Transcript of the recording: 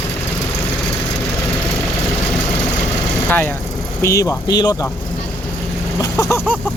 ใช่อะปีบ่ปีรถเหรอ